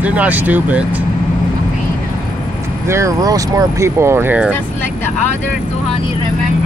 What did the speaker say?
They're not stupid. Okay. They're real smart people on here. Just like the other two, honey, remember?